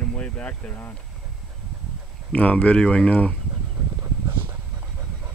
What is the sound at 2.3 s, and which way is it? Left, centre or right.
Speech, left.